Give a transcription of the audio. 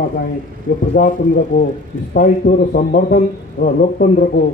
चाहिँ यो प्रजातन्त्रको स्थायित्व र सम्वर्धन र लोकतन्त्रको।